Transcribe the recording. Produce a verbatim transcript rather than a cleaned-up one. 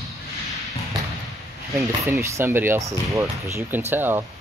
Having to finish somebody else's work, 'cause you can tell.